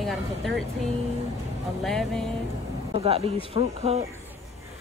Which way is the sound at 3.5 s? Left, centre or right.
Centre.